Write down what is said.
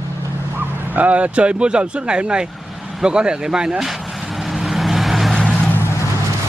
Trời mưa dầm suốt ngày hôm nay và có thể ngày mai nữa.